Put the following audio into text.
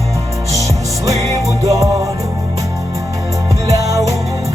Щасливу долю для.